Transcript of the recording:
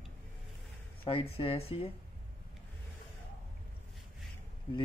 Side से ऐसी है।